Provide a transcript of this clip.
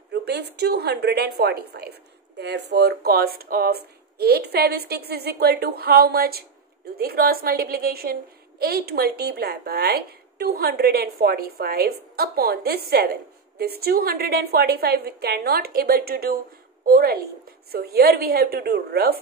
Rupees 245. Therefore, cost of 8 Fevisticks is equal to how much? Do the cross multiplication. 8 multiplied by 245 upon this 7. This 245 we cannot able to do orally. So here we have to do rough.